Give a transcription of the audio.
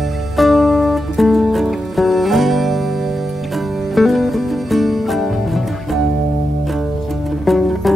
(no speech)